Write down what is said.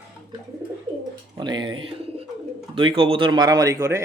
মানে দুই কবুতর মারামারি করে।